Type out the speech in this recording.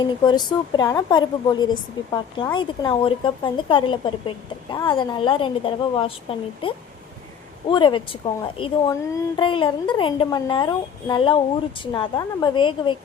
இன்றைக்கி ஒரு சூப்பரான பருப்பு போலி ரெசிபி பார்க்கலாம். இதுக்கு நான் ஒரு கப் வந்து கடலை பருப்பு எடுத்திருக்கேன். அதை நல்லா 2 தடவை வாஷ் பண்ணிவிட்டு ஊற வச்சுக்கோங்க. இது 1.5லேருந்து 2 மணி நேரம் நல்லா ஊறுச்சுன்னா தான் நம்ம வேக வைக்கும்.